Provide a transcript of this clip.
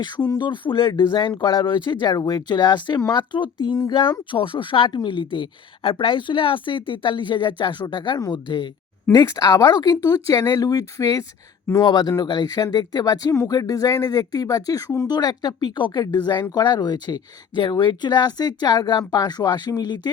সুন্দর ফুলের ডিজাইন করা রয়েছে, যার ওয়েট চলে আসছে মাত্র 3 গ্রাম 660 মিলিতে, আর প্রাইস চলে আসছে 43,400 টাকার মধ্যে। নেক্সট আবারও কিন্তু channel with face নোয়া বাঁধানো কালেকশন দেখতে পাচ্ছি। মুখের ডিজাইনে দেখতেই পাচ্ছি সুন্দর একটা পিককের ডিজাইন করা রয়েছে, যার ওয়েট চলে আসছে 4 গ্রাম 580 মিলিতে।